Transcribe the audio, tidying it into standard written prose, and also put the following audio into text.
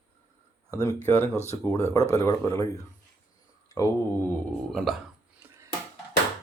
അത് മിക്കവാറും കുറച്ച് കൂടുതൽ. കുഴപ്പമില്ല, കുഴപ്പമില്ല, ഇളകി. ഓ, കണ്ട.